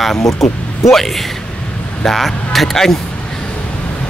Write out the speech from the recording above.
Một cục cuội đá thạch anh.